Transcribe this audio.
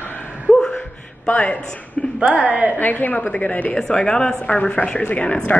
Whew. But I came up with a good idea. So I got us our refreshers again at Starbucks.